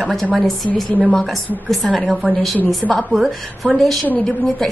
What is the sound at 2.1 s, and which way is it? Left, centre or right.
Speech, right.